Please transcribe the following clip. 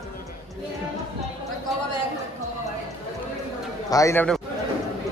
भाई ने अपने।